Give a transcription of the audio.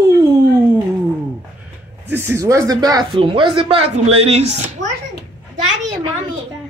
Ooh. This is, where's the bathroom? Where's the bathroom, ladies? Where's Daddy and Mommy?